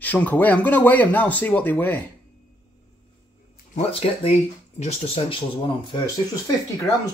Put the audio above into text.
Shrunk away. I'm going to weigh them now, see what they weigh. Let's get the Just Escentuals one on first. This was 50 grams,